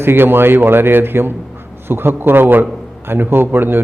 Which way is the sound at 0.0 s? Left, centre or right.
Right.